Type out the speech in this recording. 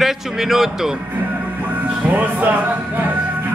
Treću minutu. 8.